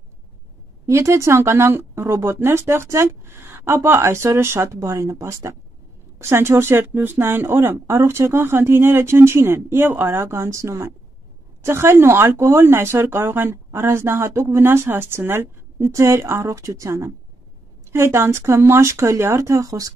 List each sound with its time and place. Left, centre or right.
0.8 s speech: right